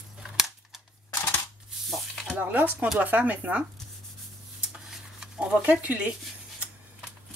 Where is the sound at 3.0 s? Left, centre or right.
Right.